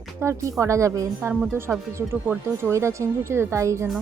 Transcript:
তো আর কী করা যাবে, তার মধ্যেও সব কিছু একটু করতে হচ্ছে, ওয়েদার চেঞ্জ হচ্ছে তো তাই জন্য।